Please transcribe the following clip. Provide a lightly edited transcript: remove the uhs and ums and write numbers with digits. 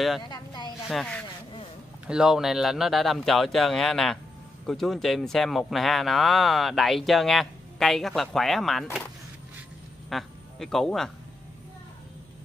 Nè. Lô này là nó đã đâm chồi hết trơn ha nè. Cô chú anh chị mình xem một nè ha, nó đầy trơn nha. Cây rất là khỏe mạnh. À, cái củ nè.